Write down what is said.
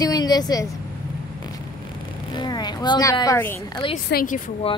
Doing this is. Alright, well, not farting. guys, At least thank you for watching.